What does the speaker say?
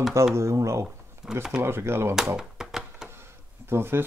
Levantado de un lado, de este lado se queda levantado. Entonces.